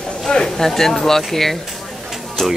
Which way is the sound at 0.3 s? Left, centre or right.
Centre.